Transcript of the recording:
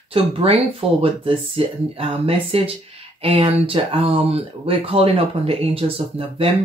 to bring forward this message. And we're calling upon the angels of November.